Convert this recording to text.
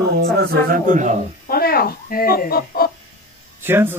那早餐炖好。好嘞哦。哎。全子。